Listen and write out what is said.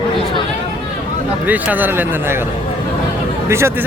20,000-এর লেনদেন হয়ে গেল। 20 দিছে।